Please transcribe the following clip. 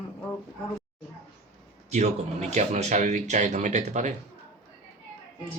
কীরকম? উনি কি আপনার শারীরিক চাহিদা মেটাইতে পারে? জি।